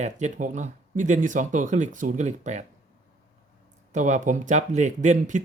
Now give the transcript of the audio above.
8 7 6 เนาะมีเด่นอยู่2ตัวคือเลข0กับเลข8แต่ว่าผมจับเลขเด่นผิด